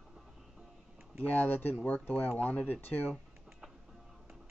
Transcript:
Yeah, that didn't work the way I wanted it to.